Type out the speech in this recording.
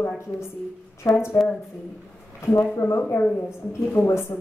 Accuracy, transparency, connect remote areas and people with